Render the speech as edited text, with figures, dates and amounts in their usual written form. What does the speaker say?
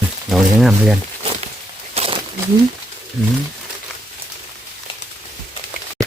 ดอกนี้งามเหมือนกัน